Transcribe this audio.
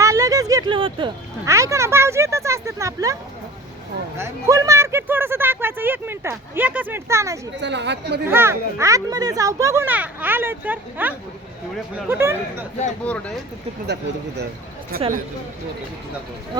हा, लगेच घेतलं होतं. ऐका ना, भाऊजी येतच असतात ना आपलं फुल मार्केट थोडस दाखवायचं. एक मिनिट, एकच मिनिट तानाजी. चला आतमध्ये. हा, आतमध्ये जाऊ, बघू ना आलोय तर. हा, कुठून? बोर्ड आहे, तिथून दाखवतो तिथं. चला. तिथून दाखवतो.